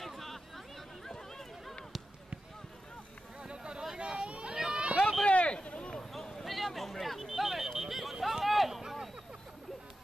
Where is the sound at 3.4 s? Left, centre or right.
Right.